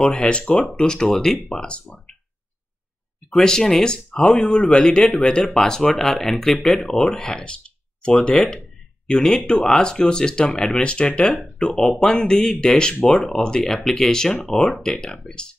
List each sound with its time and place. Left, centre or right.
0.0 s speech: left
0.8 s speech: centre
3.3 s speech: centre
5.5 s speech: centre
7.2 s a sound: left
8.1 s speech: left
9.0 s speech: centre
10.7 s speech: left
11.5 s speech: centre
12.3 s speech: left
13.1 s speech: centre